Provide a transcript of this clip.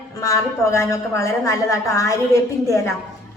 മാറിപ്പോകാനും ഒക്കെ വളരെ നല്ലതാട്ടോ ആര്യവേപ്പിന്റെ ഇല.